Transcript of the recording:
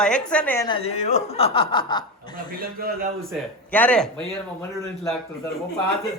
Action એના જેવી હો. હમણાં ફિલ્મ જોવા જવું છે. ક્યારે? મૈયરમાં મનડું નથી લાગતું. તારા પપ્પા આજે જ.